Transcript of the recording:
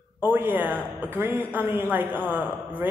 Oh yeah, green, I mean like